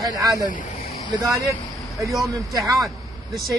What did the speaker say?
العالمي. لذلك اليوم امتحان للسيد.